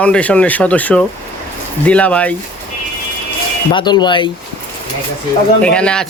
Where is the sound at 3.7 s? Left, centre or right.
Centre.